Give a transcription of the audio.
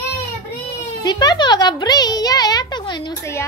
Si Papa mag-abre iya, ihatag man nimo sa iya.